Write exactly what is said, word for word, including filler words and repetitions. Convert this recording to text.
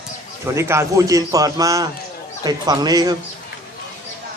ชนิการผู้จีนเปิดมาติดฝั่งนี้ครับ